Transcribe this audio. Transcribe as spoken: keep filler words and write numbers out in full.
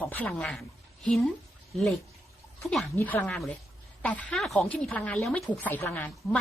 ของพลังงาน หินเหล็ก ทุกอย่างมีพลังงานหมดเลย แต่ถ้าของที่มีพลังงานแล้วไม่ถูกใส่พลังงาน